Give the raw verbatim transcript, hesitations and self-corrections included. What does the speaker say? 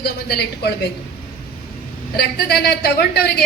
ಗಮನದಲ್ಲಿ ಇಟ್ಕೊಳ್ಬೇಕು. ರಕ್ತದಾನ ತಗೊಂಡವರಿಗೆ.